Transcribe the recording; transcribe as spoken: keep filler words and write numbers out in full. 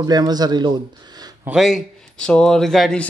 Problema sa reload. Okay? So, regarding sa